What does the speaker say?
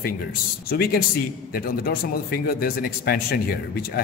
Fingers. So we can see that on the dorsum of the finger there's an expansion here, which I